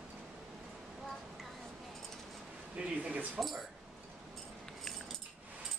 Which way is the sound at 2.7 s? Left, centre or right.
Right.